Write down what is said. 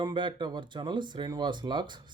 Welcome back to our channel Srinivas vlogs.